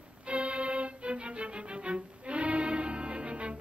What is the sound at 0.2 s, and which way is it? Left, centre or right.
Music, right.